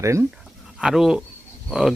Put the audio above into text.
আরও।